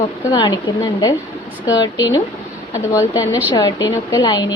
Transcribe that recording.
ഒക്കെ കാണിക്കുന്നുണ്ട്. സ്കേർട്ടിനും അതുപോലെ തന്നെ ഷർട്ടിനൊക്കെ ലൈനിങ്.